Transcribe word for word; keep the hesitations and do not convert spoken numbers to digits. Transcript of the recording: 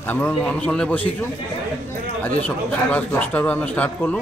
ଆମେ ଅନଶନରେ ବସିଛୁ। ଆଜି ସକାଳ ଦଶଟାରୁ ଆମେ ଷ୍ଟାର୍ଟ କଲୁ।